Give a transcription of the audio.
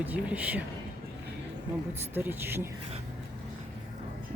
Будівлі ще, мабуть, сторічні.